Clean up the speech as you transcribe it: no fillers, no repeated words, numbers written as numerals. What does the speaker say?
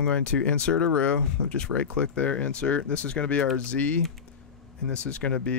I'm going to insert a row. I'll just right click there, insert. This is going to be our Z, and this is going to be